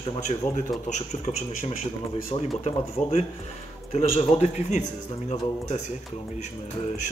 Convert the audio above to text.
W temacie wody to szybciutko przeniesiemy się do Nowej Soli, bo temat wody, tyle że wody w piwnicy, zdominował sesję, którą mieliśmy w